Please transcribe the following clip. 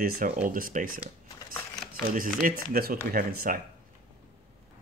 These are all the spacer. So this is it. That's what we have inside.